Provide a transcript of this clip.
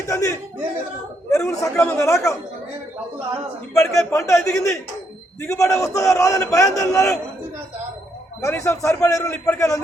ఎరువులు సక్రమంగా రాక ఇప్పటికే పంట ఎదిగింది, దిగుబడి వస్తుందో రాదని భయాందోళనలు. కనీసం సరిపడే ఎరువులు ఇప్పటికే.